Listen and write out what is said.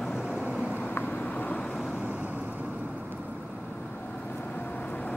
(no speech)